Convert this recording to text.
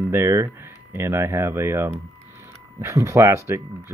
There, and I have a plastic.